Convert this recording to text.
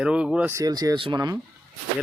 ఎరువు కూడా సేల్ చేయొచ్చు మనం.